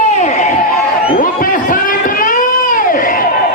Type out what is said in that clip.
ఊపేస్తానంటున్నా.